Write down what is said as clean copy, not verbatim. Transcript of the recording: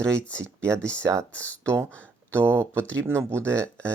30, 50, 100, то потрібно буде.